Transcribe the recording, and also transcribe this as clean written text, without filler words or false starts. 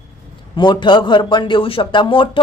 मोठं घर पण देऊ शकता, मोठं.